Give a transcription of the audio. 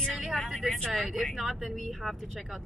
We really have to decide. If not, then we have to check out.